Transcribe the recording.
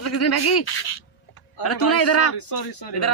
किसने फेंकी? अरे तू ना इधर आ। Sorry sorry. इधर।